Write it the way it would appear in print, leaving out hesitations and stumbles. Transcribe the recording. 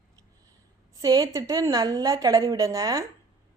சேர்த்துட்டு நல்லா கிளறி விடுங்க.